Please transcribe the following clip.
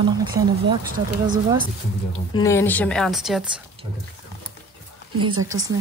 Noch eine kleine Werkstatt oder sowas. Nee, nicht im Ernst jetzt. Nee, sag das nicht.